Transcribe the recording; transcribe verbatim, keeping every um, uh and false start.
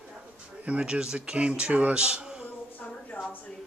Images that came to us.